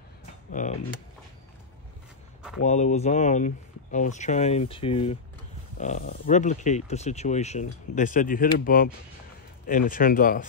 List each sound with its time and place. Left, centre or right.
0.5 s speech: left
2.6 s speech: left